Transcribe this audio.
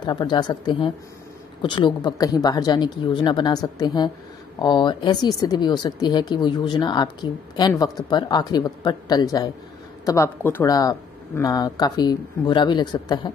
पर जा सकते हैं। कुछ लोग कहीं बाहर जाने की योजना बना सकते हैं और ऐसी स्थिति भी हो सकती है कि वो योजना आपकी ऐन वक्त पर, आखिरी वक्त पर टल जाए, तब आपको थोड़ा काफ़ी बुरा भी लग सकता है।